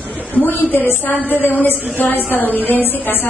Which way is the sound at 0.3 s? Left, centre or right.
Left.